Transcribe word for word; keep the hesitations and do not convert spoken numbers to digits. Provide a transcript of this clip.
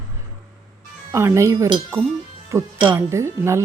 அனைவருக்கும் புத்தாண்டு நல்.